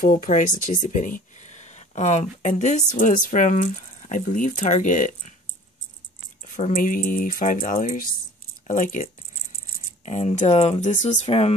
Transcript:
Full price at JCPenney. And this was from, I believe, Target for maybe $5. I like it. And this was from